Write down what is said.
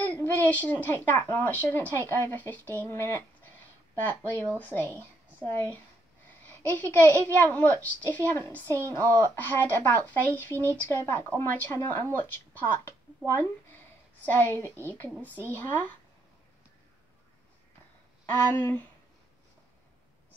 The video shouldn't take that long. It shouldn't take over 15 minutes, but we will see. So if you haven't seen or heard about Faith, you need to go back on my channel and watch part 1 so you can see her.